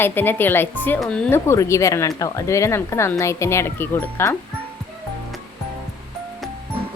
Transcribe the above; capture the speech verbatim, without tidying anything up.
തന്നെ തിളച്ച് ഒന്ന് കുറുകി വരണം കേട്ടോ. അതുവരെ നമുക്ക് നന്നായി തന്നെ ഇളക്കി കൊടുക്കാം.